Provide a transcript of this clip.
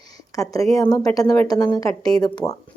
കത്രികയാകുമ്പം പെട്ടെന്ന് പെട്ടെന്ന് അങ്ങ് കട്ട് ചെയ്ത് പോവാം.